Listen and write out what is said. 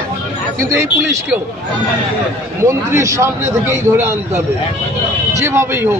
কিন্তু এই পুলিশকেও মন্ত্রীর সামনে থেকেই ধরে আনতে হবে, যেভাবেই হোক।